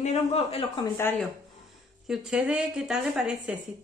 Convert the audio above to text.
Dímelo en los comentarios. Si ustedes, ¿qué tal les parece? Si